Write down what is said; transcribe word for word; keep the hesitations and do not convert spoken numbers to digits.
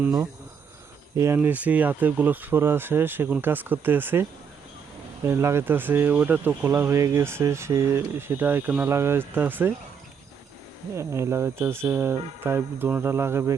এই এনডিসি হাতে গ্লোভস পরা আছে, সে কোন কাজ করতে আছে, লাগাইতেছে। ওটা তো খোলা হয়ে গেছে, সে সেটা এখানে লাগাইতেছে, লাগাইতেছে, পাইপ দোনোটা লাগাবে।